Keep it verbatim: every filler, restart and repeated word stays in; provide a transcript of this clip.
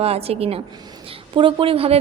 আছে কি না। পুরোপুরিভাবে।